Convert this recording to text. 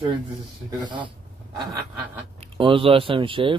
Turns this shit off. When was the last time you shaved?